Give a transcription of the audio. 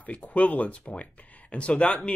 Equivalence point. And so that means